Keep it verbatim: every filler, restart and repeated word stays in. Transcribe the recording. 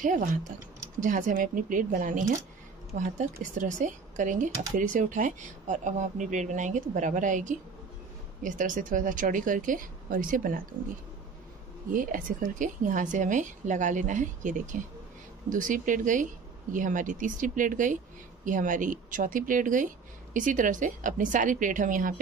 है वहाँ तक, जहाँ से हमें अपनी प्लेट बनानी है वहाँ तक इस तरह से करेंगे। अब फिर इसे उठाएं और अब हम अपनी प्लेट बनाएंगे तो बराबर आएगी। इस तरह से थोड़ा सा चौड़ी करके और इसे बना दूंगी। ये ऐसे करके यहाँ से हमें लगा लेना है। ये देखें, दूसरी प्लेट गई, ये हमारी तीसरी प्लेट गई, ये हमारी चौथी प्लेट गई। इसी तरह से अपनी सारी प्लेट हम यहाँ पे।